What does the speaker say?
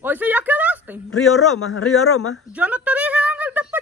Hoy sí ya quedaste. Río Roma, Río Roma. Yo no te dije, Ángel.